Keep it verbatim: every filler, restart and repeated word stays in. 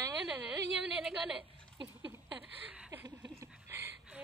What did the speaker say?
ញ៉ាំនេះកូន។